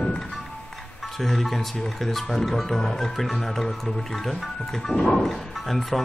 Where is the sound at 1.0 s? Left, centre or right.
Centre.